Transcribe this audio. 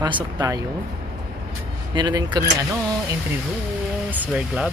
Pasok tayo. Meron din kaming entry rules, wear gloves.